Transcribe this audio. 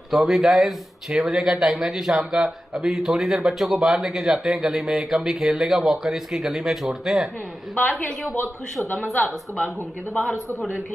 तो अभी गाइस 6 बजे का टाइम है जी शाम का। अभी थोड़ी देर बच्चों को बाहर लेके जाते हैं गली में, एकम भी खेल लेगा, वॉकर इसकी गली में छोड़ते हैं। बाहर खेल के वो बहुत खुश होता, मजा आता उसको बाहर घूम के, तो बाहर उसको थोड़ी देर।